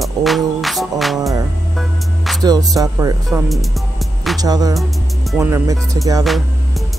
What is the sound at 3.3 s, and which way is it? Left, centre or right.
Music, centre.